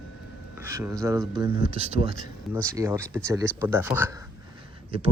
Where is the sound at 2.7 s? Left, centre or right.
Centre.